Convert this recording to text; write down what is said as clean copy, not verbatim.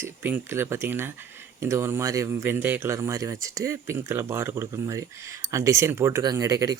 பிங்க்கில் பார்த்தீங்கன்னா இந்த ஒரு மாதிரி வெந்தய கலர் மாதிரி வச்சுட்டு pink colour border கொடுக்குற மாதிரி அந்த டிசைன் போட்டிருக்காங்க. இடைக்கடைக்கு.